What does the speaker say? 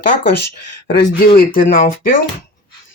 Також розділити навпіл.